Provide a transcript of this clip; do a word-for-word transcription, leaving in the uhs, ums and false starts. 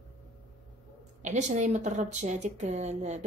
علاش انايا ما طربتش هذيك؟